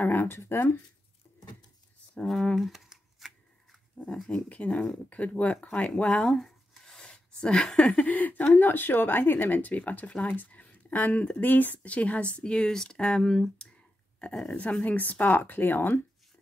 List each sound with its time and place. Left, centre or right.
0.0 s a sound: left
0.5 s speech: left
2.5 s camera: centre
4.0 s speech: left
6.8 s a sound: centre
7.6 s speech: centre
8.0 s speech: left
13.2 s speech: centre
14.6 s speech: left